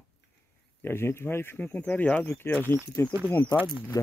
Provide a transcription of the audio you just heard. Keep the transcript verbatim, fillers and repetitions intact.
E a gente vai ficando contrariado, porque a gente tem toda vontade de